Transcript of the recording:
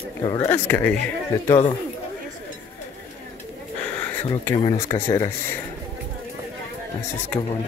La verdad es que hay de todo, solo que menos caseras. Así es que bueno.